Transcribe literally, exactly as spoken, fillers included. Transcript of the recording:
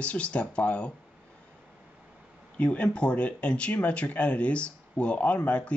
Or step file. You import it and Geometric Entities will automatically